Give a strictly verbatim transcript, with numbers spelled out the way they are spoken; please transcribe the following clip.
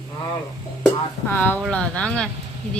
அவ்வளோதாங்க. இது.